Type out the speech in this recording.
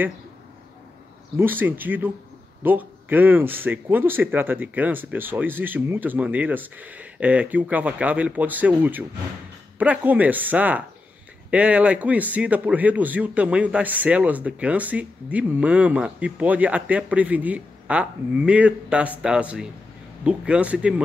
No sentido do câncer. Quando se trata de câncer, pessoal, existem muitas maneiras que o kava-kava ele pode ser útil. Para começar, ela é conhecida por reduzir o tamanho das células do câncer de mama e pode até prevenir a metástase do câncer de mama.